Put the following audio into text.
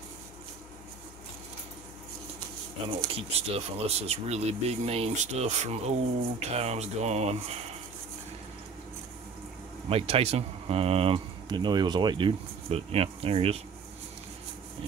I don't keep stuff unless it's really big name stuff from old times gone. Mike Tyson. Didn't know he was a white dude, but yeah, there he is.